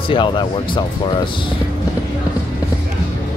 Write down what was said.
See how that works out for us.